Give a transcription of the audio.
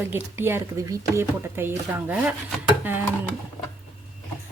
கெட்டியாக இருக்குது. வீட்லேயே போட்ட தயிர் தாங்க.